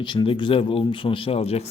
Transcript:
içinde güzel ve olumlu sonuçlar alacaksınız.